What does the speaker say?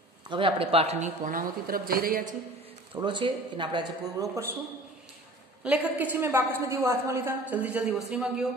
હવે આપણે પાઠની પૂર્ણાહુતિ તરફ જઈ રહ્યા છીએ. થોડો છે, એને આપણે આજે પૂરો કરશું. લેખક કે છે, મેં બાકસને દીવો હાથમાં લીધા, જલ્દી જલ્દી ઓસરીમાં ગયો.